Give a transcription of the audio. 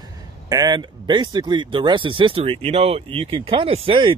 And basically, the rest is history. You know, you can kind of say